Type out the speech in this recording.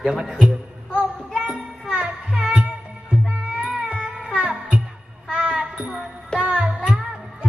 เดี๋ยวมันเขิน ผมยังขาดแค่แฟนคลับ ขาดคนต้อนรับ